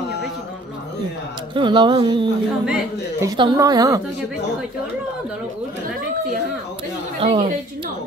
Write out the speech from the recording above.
Cái lâu lắm thì tao nói hả?